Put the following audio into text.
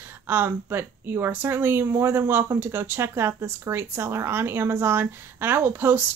But you are certainly more than welcome to go check out this great seller on Amazon, and I will post